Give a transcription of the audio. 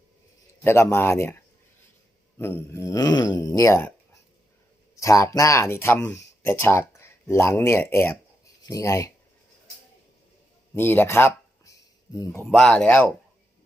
แล้วก็มาเนี่ย เนี่ย ฉากหน้านี่ทำแต่ฉากหลังเนี่ยแอบนี่ไง นี่แหละครับ ผมว่าแล้ว